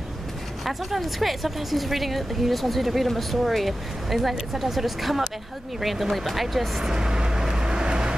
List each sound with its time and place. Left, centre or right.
0.7 s a woman's voice: centre
6.8 s vehicle: centre